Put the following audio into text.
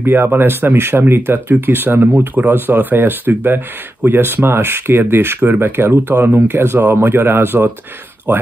Bibliában ezt nem is említettük, hiszen múltkor azzal fejeztük be, hogy ezt más kérdéskörbe kell utalnunk, ez a magyarázat a